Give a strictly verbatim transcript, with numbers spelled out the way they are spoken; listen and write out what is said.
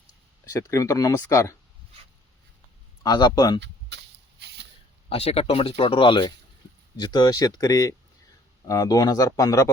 शेतकरी मित्रांनो, नमस्कार. आज आपण अशा एका टोमॅटो प्लॉटवर आलो आहे, जिथं शेतकरी दोन हजार पंधरा.